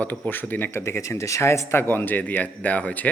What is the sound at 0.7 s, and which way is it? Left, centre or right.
Speech, left.